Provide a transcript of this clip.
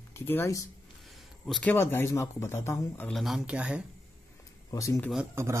ठीक है गाइस। उसके बाद गाइस मैं आपको बताता हूँ अगला नाम क्या है। वसीम के बाद अबरार।